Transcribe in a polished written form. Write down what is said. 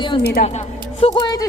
습니다. 수고해.